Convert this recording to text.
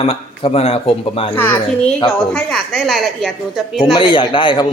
คมนาคมประมาณนี้ ค่ะ ใช่ไหม ทีนี้เดี๋ยว ครับผม ถ้าอยากได้รายละเอียดหนูจะปริ้น ผมไม่ได้อยากได้ครับ